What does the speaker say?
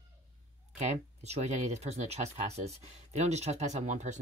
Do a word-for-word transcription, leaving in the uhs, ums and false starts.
Okay? The true identity of this person that trespasses. They don't just trespass on one person.